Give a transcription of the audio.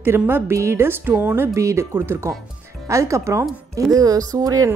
திரும்ப bead, stone, bead கொடுத்துருக்கோம். அதுக்கப்புறம் இது சூரியன்.